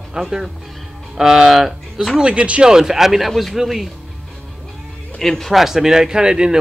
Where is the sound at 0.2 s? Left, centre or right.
Centre.